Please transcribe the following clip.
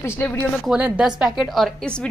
पिछले वीडियो में खोले 10 पैकेट और इस वीडियो।